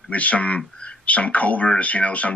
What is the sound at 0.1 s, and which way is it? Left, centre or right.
Speech, left.